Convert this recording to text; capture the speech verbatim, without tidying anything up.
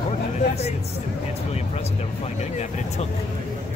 Important, and it's, it's, it's really impressive that we're finally getting that, but it took.